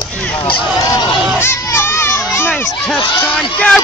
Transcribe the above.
Nice touch, John. Go,